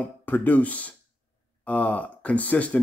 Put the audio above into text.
Produce consistent.